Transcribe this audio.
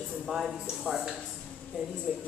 And buy these apartments, and he's making